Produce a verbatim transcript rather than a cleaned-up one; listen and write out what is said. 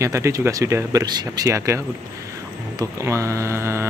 Yang tadi juga sudah bersiap siaga untuk me-